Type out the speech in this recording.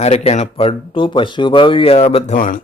ആരൊക്കെയാണ്? പടു പശുപവ്യാബദ്ധമാണ്.